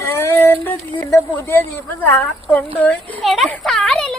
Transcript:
എന്റെ പുതിയ ജീപ്പ് കൊണ്ടുപോയി. എടാ, സാരമില്ല.